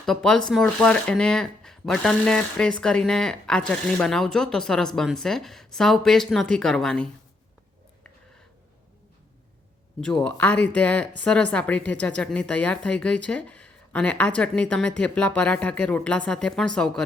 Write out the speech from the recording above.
તો pulse mode પર એને બટનને પ્રેસ કરીને આ ચટણી બનાવજો તો સરસ બનશે. સાવ પેસ્ટ નથી કરવાની. જુઓ, આ રીતે સરસ આપણી ઠેચા ચટણી તૈયાર થઈ ગઈ છે અને આ ચટણી તમે થેપલા, પરાઠા કે રોટલા સાથે પણ સર્વ કરી.